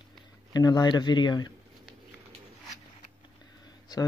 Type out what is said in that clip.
in a later video. So